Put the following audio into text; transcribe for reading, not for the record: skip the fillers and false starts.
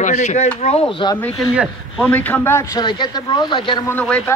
We're gonna get rolls. I'm making you, when we come back, should I get the rolls? I get them on the way back.